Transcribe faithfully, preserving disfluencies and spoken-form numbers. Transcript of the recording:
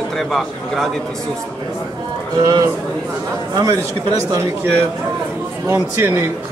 Treba graditi sustav. E, američki predstavnik je, on cijeni.